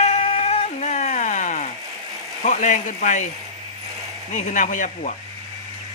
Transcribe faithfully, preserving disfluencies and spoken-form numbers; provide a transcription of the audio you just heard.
น่า เคาะแรงเกินไป นี่คือนางพญาปวก